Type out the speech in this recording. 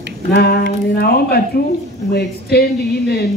Na ninaomba tu muextend ile.